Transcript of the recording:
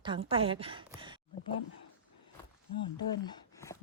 ถังแตกเพื่อนๆเดิน